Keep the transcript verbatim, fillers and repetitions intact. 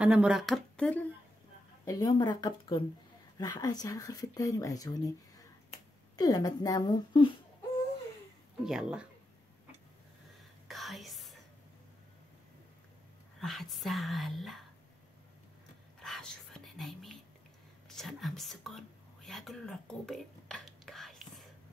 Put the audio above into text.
أنا مراقبة ال- اليوم، راقبتكم. راح اجي على الغرفة الثانية واجوني الا ما تناموا. يلا guys، راحت ساعة هلا، راح أشوف هن نايمين مشان امسكهم وياكلوا العقوبة guys.